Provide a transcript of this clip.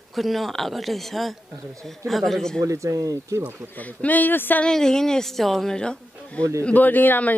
कुद्नु आएको रहेछ। किन तपाईँको बोली चाहिँ के भएको तपाईँको? मेरो यो सानैदेखि नै यस्तो हो मेरो बोली। बोली। राम्ररी।